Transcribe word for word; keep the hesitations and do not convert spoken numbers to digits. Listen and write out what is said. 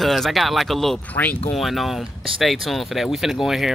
Cause I got like a little prank going on. Stay tuned for that. We finna go in here.